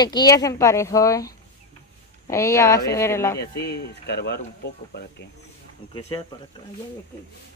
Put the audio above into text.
Aquí ya se emparejó, Ahí ya va a subir el agua. Así, escarbar un poco para que, aunque sea para acá, ya aquí.